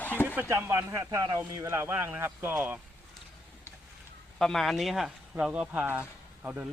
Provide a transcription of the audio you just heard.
ชีวิตประจำวันฮะถ้าเรามีเวลาว่างนะครับ ก็ ประมาณนี้ฮะ เราก็พาเขาเดิน